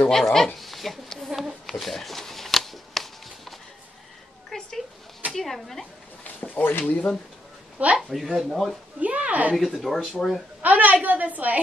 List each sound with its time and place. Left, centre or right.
0.1 s speech: centre
1.0 s a sound: centre
1.3 s shuffling cards: centre
4.5 s a sound: centre
5.3 s speech: centre
6.4 s speech: left
8.1 s speech: centre
8.5 s speech: centre
9.0 s a woman's voice: right
9.6 s speech: centre
10.6 s a woman's voice: right